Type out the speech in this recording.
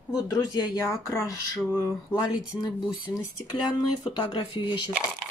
Вот, друзья, я окрашиваю Лолитины бусины стеклянные. Фотографию я сейчас